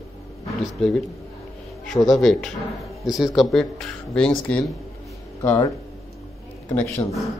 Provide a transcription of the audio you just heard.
Display will show the weight. This is complete weighing scale card connections.